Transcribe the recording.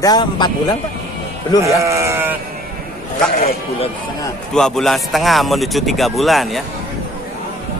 Ada 4 bulan, Pak? Belum ya? 2 bulan setengah. 2 bulan setengah menuju 3 bulan ya.